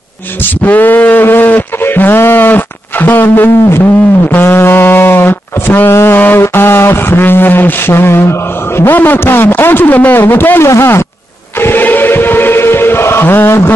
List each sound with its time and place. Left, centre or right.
0.7 s a sound: left
3.6 s speech: left
4.3 s a sound: left
8.9 s a man's voice: left
10.6 s speech: left
11.6 s chant: left